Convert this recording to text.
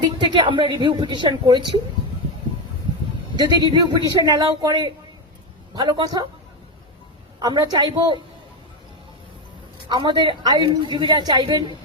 দিক থেকে আমরা রিভিউ পিটিশন করেছি। যদি review petition allow করে ভালো কথা। আমরা চাইবো, আমাদের আইনজীবীরা চাইবেন।